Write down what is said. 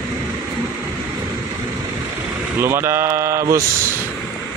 Belum ada bus.